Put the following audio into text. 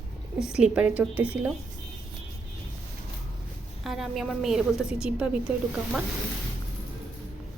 স্লিপারে চড়তেছিল। আর আমি আমার মেয়ের বলতেছি, জিব্বা ভিতরে ঢুকাও মা।